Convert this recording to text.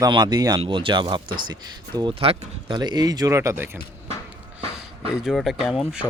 মাদিই আনবো যা ভাবতেছি। তো থাক, তাহলে এই জোড়াটা দেখেন, এই জোড়াটা কেমন।